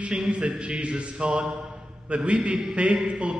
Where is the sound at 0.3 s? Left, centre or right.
Right.